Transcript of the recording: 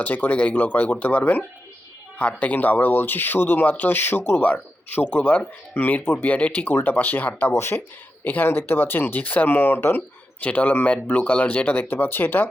যাচাই করে গাড়িগুলো ক্রয় করতে পারবেন। হাটটা কিন্তু আবারও বলছি শুধুমাত্র শুক্রবার শুক্রবার মিরপুর বিআরটিএ ঠিক উল্টা পাশে হাটটা বসে। এখানে দেখতে পাচ্ছেন জিক্সার মনোটন, যেটা হলো matte blue colour, যেটা দেখতে পাচ্ছি এটা।